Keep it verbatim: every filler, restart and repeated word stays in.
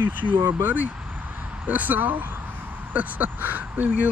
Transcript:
You are, buddy. That's all. That's all. Need to get